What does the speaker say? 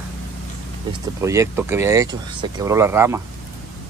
Este proyecto que había hecho, se quebró la rama.